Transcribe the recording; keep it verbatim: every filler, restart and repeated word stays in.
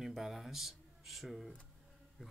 Balance. So you